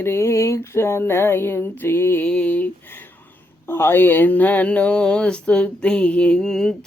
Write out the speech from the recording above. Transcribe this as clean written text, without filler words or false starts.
నిరీక్షణయుంచి ఆయనను స్తుతించెదము.